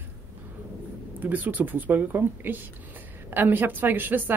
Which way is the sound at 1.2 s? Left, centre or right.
Right.